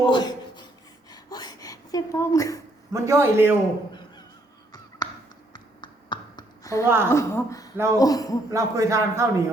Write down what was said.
เจ็บท้อง มันย่อยเร็ว เพราะว่าเราเคยทานข้าวเหนียว